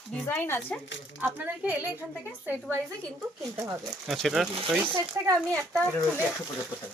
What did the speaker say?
Design আছে। আপনাদেরকে এলে এখান থেকে সেট ওয়াইজে কিন্তু কিনতে হবে। আচ্ছা, এটার প্রাইস? এই সেট থেকে আমি একটা খুলে 175 টাকা।